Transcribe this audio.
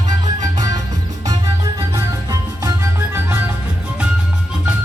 (no speech)